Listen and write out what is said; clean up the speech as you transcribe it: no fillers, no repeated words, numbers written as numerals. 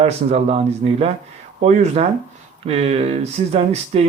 Allah'ın izniyle. O yüzden sizden isteğim.